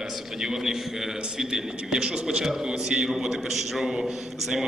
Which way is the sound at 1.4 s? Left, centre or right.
Centre.